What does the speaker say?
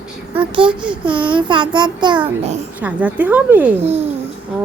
ওকে সাজাতে হবে। সাজাতে হবে? হুম।